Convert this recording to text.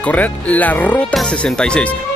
Correr la Ruta 66.